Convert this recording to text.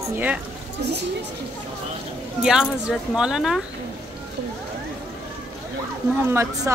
Yeah. Ya Hazrat Maulana Muhammad.